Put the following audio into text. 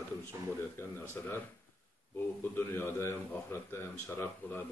Uchun bo'layotgan narsalar bu dunyoda ham, oxiratda ham sharaf bo'ladi.